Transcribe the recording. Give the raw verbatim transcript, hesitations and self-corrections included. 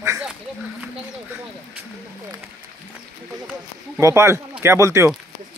गोपाल, क्या बोलते हो?